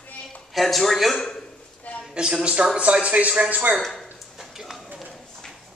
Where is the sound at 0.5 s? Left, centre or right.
Centre.